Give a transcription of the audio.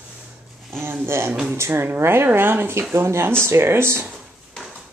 And then we turn right around and keep going downstairs.